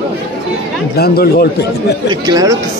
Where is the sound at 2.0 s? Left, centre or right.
Centre.